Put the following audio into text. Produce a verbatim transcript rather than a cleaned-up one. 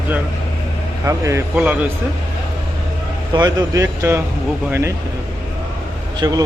খাল খোলা রয়েছে, তো হয়তো দু একটা বুক হয়নি, সেগুলো।